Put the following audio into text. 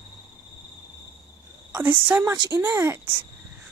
Oh, there's so much in it.